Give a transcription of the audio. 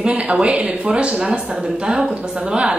من أوائل الفرش اللي أنا استخدمتها وكنت بستخدمها على.